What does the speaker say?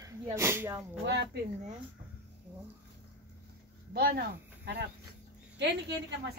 Yellow ya mu. Wa pin, e. Bono, harap. Keni, keni ka mas.